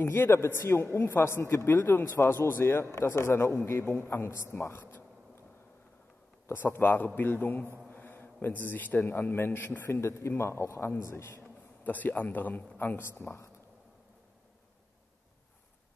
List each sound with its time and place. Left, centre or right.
0.0 s a man's voice: left
6.4 s a man's voice: left
9.8 s a man's voice: left
11.8 s a man's voice: left